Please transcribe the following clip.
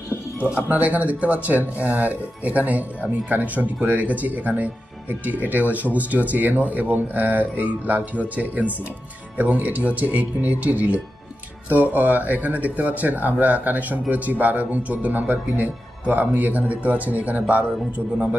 তো আপনারা এখানে দেখতে পাচ্ছেন, এখানে আমি কানেকশনটি করে রেখেছি। এখানে একটি, এটা সবুজটি হচ্ছে এনও এবং এই লালটি হচ্ছে এনসি এবং এটি হচ্ছে 8 পিনের একটি রিলে। তো এখানে দেখতে পাচ্ছেন আমরা কানেকশন করেছি 12 এবং 14 নাম্বার পিনে। তো আমি এখানে দেখতে পাচ্ছেন এখানে 12 এবং 14 নাম্বার।